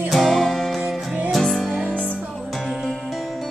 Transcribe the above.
The only Christmas for me.